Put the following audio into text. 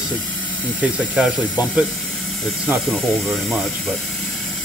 In case I casually bump it. It's not going to hold very much, but.